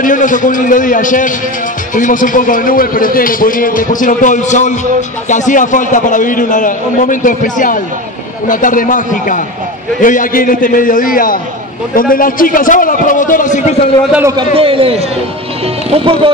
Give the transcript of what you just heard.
Y hoy nos tocó un lindo día ayer, tuvimos un poco de nubes, pero ustedes le pusieron todo el sol que hacía falta para vivir un momento especial, una tarde mágica. Y hoy aquí en este mediodía, donde las chicas, ahora las promotoras empiezan a levantar los carteles, un poco.